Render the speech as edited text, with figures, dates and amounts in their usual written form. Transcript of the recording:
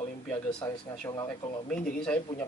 Olimpiade Sains Nasional Ekonomi. Jadi saya punya